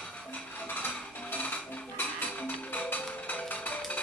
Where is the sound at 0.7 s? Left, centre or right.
Left.